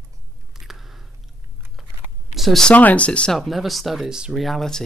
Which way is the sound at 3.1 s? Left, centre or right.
Left.